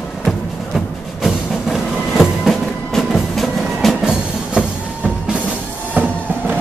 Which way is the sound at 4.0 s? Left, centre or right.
Centre.